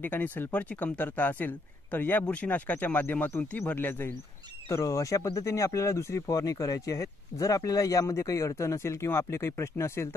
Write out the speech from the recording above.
ठिकाणी सल्फरची कमतरता असेल तर या बुरशीनाशकाच्या माध्यमातून ती भरल्या जाईल. तर अशा पद्धतीने आपल्याला दुसरी फवारणी करायची आहे. जर आपल्याला यामध्ये काही अडचण असेल किंवा आपले काही प्रश्न असेल तर.